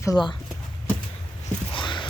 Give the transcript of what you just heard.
Пила.